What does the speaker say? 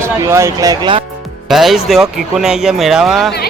પીવા એકલા એકલા. ગાઈસ, દેખો, કીકુને આવી ગયા મેળામાં.